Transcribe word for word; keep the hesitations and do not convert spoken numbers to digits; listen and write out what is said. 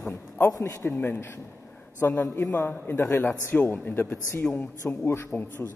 Auch nicht den Menschen, sondern immer in der Relation, in der Beziehung zum Ursprung zu